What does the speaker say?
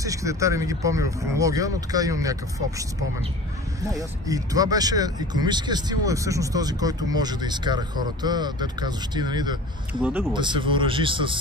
Всички детайли не ги помня в хронология, но така имам някакъв общ спомен. Да, ясно. И това беше икономическия стимул е всъщност този, който може да изкара хората, дето казваш ти, нали, да се въоръжи с